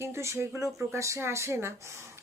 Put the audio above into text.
কিন্তু সেগুলো প্রকাশ্যে আসে না।